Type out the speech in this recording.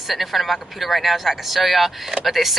Sitting in front of my computer right now so I can show y'all, but they